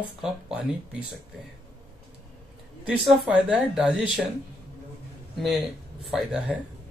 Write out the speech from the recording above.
का पानी पी सकते हैं। तीसरा फायदा है डाइजेशन में फायदा है।